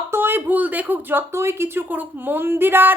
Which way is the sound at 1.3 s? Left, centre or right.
Right.